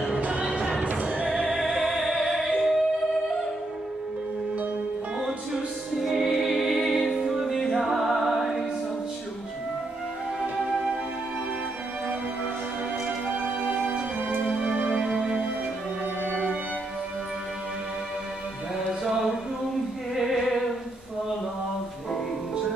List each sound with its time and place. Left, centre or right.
0.0 s music: right
1.5 s music: centre
5.9 s music: centre
14.4 s music: right